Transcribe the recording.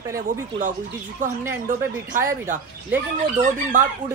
पहले वो भी कुड़ा हुई थी, जिसको हमने अंडों पे बिठाया भी था, लेकिन वो 2 दिन बाद उड़।